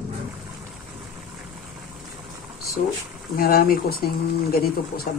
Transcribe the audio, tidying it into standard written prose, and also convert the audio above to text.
So, marami ko sing ganito po sa